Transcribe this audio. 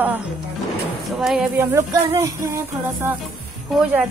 तो भाई अभी हम लोग कर रहे हैं, थोड़ा सा हो जाए।